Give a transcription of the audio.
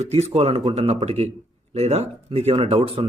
తీసుకోవాలనుకుంటున్నప్పటికీ లేదా మీకు ఏమైనా డౌట్స్.